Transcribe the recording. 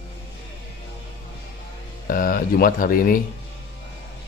Jumat hari ini.